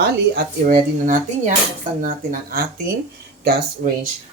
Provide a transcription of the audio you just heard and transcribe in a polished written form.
At i-ready na natin yan. Buksan natin ang ating gas range.